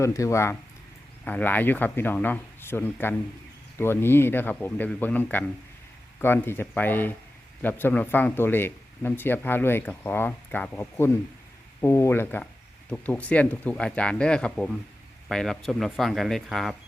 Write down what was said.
นถือว่า หลายอยู่ครับพี่น้องเนาะชนกันตัวนี้นะครับผมเดี๋ยวไปเบิ่งน้ำกัน ก่อนที่จะไป รับชมรับฟังตัวเลขน้ำเชียร์ผ้ารวยก็ขอกราบขอบคุณ ปูแล้วก็ทุกๆเซียนทุก ๆ อาจารย์เด้อครับผมไปรับชมรับฟังกันเลยครับ